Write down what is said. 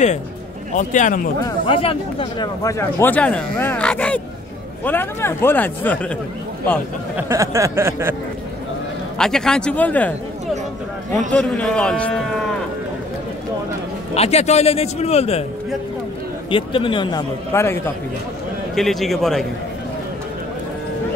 6,5 bo'ldi. Bojani xursand qilyapman, bojani. Bojani. Bo'ladimi? Bo'ladi, zo'r. Hop. Aka qancha bo'ldi? 14 millionga olishdi. Aka toylar necha pul bo'ldi? 7 milliondan bo'ldi. Baraka topinglar. Kelajagiga bor ekan.